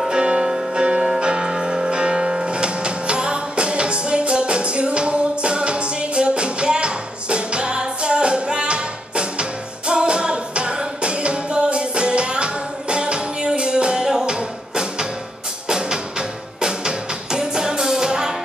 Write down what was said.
High pitch, wake up the two tongue, shake up, you catch me by surprise. I wanna find you, boy, that I never knew you at all. You turn my white.